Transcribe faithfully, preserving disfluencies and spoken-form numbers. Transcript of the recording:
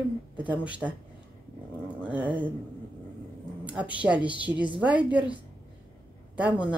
Потому что э, общались через Вайбер. Там у нас.